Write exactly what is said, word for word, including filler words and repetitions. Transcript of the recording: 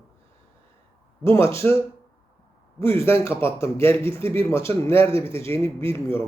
Bu maçı bu yüzden kapattım. Gelgitli bir maçın nerede biteceğini bilmiyorum.